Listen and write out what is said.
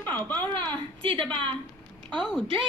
宝宝了，记得吧？哦，对。